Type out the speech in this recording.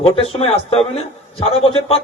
ভোটের সময় আসতে হবে না, সারা বছর।